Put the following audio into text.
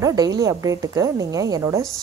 daily அப்டேட்டுக்கு நீங்கள் என்னோட